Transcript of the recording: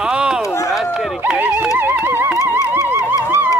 Oh, that's dedication.